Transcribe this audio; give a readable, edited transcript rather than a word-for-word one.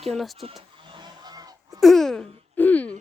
У нас тут.